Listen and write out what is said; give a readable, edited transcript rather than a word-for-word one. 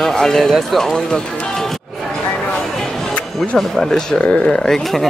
No, that's the only location. We're trying to find a shirt. I can't.